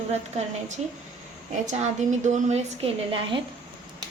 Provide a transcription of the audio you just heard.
व्रत करण्याची. याच्या आधी मी 2 वेळेस केलेले आहेत.